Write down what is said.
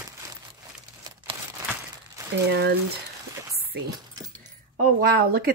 And let's see. Oh, wow, look at